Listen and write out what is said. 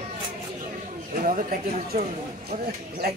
এইভাবে কেটে দিচ্ছ।